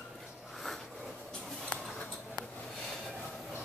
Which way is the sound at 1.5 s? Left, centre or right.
Centre.